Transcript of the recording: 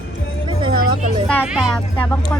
ไม่เคยทะเลาะกันเลย แต่บางคน